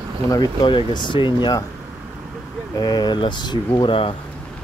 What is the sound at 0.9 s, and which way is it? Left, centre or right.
Speech, left.